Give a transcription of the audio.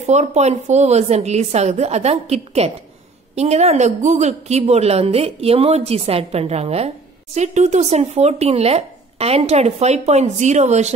4.4 version release ஆகுது. அதான் KitKat. இங்கே தான் அந்த கூகுள் கீபோர்டில் வந்து எமோஜிஸ் ஆட் பண்ணுறாங்க. 2014 Android 5.0 version.